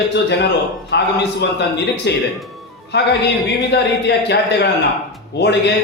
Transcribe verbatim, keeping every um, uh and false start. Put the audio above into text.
ಹೆಚ್ಚು ಜನರು ಆಗಮಿಸುವಂತ ನಿರೀಕ್ಷೆ ಇದೆ. ಹಾಗಾಗಿ ವಿವಿಧ ರೀತಿಯ ಖಾದ್ಯಗಳನ್ನು, ಹೋಳಿಗೆ.